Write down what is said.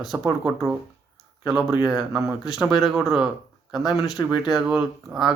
Support ಕೊಟ್ಟರು. ಕೆಲವೊಬ್ಬರಿಗೆ ನಮ್ಮ ಕೃಷ್ಣ ಬೈರೇಗೌಡರು ಕಂದಾಯ ಮಿನಿಸ್ಟ್ರಿಗೆ ಭೇಟಿ.